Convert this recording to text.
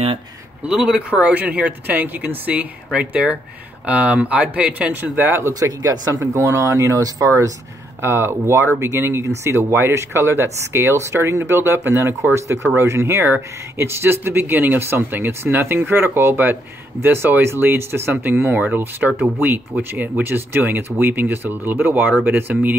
A little bit of corrosion here at the tank, you can see right there. I'd pay attention to that. Looks like you got something going on, you know, as far as water beginning. You can see the whitish color, that scale starting to build up, and then of course the corrosion here. It's just the beginning of something. It's nothing critical, but this always leads to something more. It'll start to weep, which is doing. It's weeping just a little bit of water, but it's immediately.